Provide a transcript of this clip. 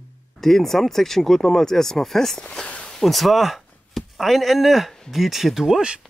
Den Samtsäckchengurt machen wir als erstes mal fest. Und zwar ein Ende geht hier durch.